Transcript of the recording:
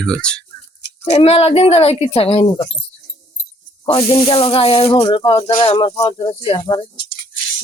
হয়েছে? এই মেলা দিন ধরে কিচ্ছা কাহিনী কথা। কয়দিন গেল গায়ে হরের খাওয়ার দ্বারা আমার খাওয়ার দ্বারা চেয়ার করে।